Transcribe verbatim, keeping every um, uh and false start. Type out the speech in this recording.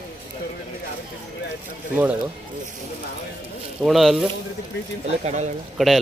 ನೋಡೋದು ನೋಡ ಅಲ್ಲ. ಅಲ್ಲಿ ಕಡಲ. ಕಡೆ.